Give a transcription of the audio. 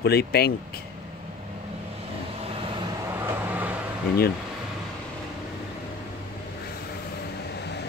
Kulay pink. Yan yun.